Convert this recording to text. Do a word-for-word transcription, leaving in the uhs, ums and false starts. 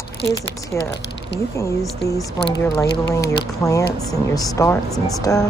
Here's a tip. You can use these when you're labeling your plants and your starts and stuff.